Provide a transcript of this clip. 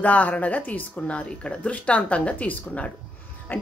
ఉదాహరణగా తీసుకున్నారు, ఇక్కడ దృష్టాంతంగా తీసుకున్నాడు. అంటే.